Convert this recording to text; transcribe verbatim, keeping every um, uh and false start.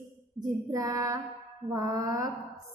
Zebra, વાઘ.